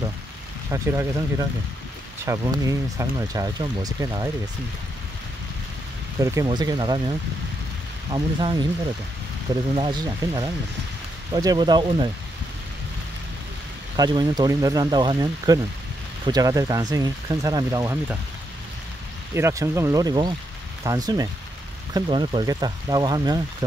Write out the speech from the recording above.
착실하게 성실하게 차분히 삶을 잘 좀 모색해 나가야 되겠습니다. 그렇게 모색해 나가면 아무리 상황이 힘들어도 그래도 나아지지 않겠나라는 겁니다. 어제보다 오늘 가지고 있는 돈이 늘어난다고 하면 그는 부자가 될 가능성이 큰 사람이라고 합니다. 일확천금을 노리고 단숨에 큰 돈을 벌겠다라고 하면 그